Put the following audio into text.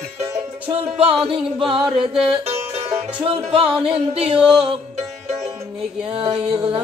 Cho'lponing bor edi, cho'lpon endi yo'q. Nega yig'la?